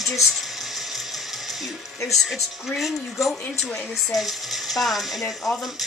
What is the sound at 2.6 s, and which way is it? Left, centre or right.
Speech, centre.